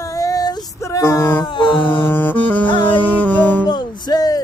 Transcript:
Extra! Aí com você.